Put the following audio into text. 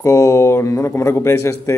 Bueno, cómo recuperáis este